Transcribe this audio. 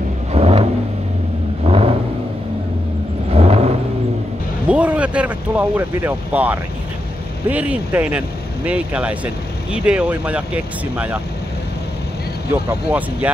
Moro ja tervetuloa uuden videon pariin. Perinteinen meikäläisen ideoima ja keksimä ja joka vuosi.